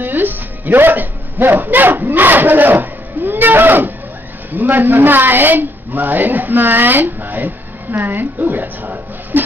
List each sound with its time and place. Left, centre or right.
0.0 s music: right
4.5 s speech: right
8.5 s a sound: right